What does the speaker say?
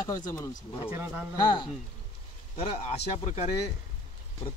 दाखवायचं म्हणून. हा. तर अशा प्रकारे.